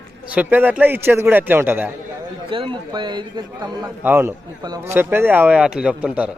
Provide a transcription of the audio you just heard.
చెప్పేది అట్లా, ఇచ్చేది కూడా అట్లే ఉంటుందా? ఇచ్చేది 35కి ఇస్తామన్నా. అవును, చెప్పేది 50 అట్లా చెప్తుంటారు.